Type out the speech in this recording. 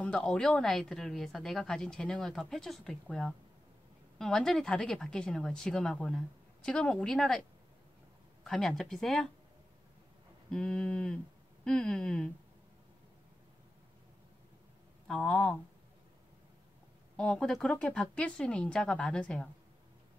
좀 더 어려운 아이들을 위해서 내가 가진 재능을 더 펼칠 수도 있고요. 완전히 다르게 바뀌시는 거예요. 지금하고는. 지금은 우리나라 감이 안 잡히세요? 음, 음, 음, 음. 아, 근데 그렇게 바뀔 수 있는 인자가 많으세요.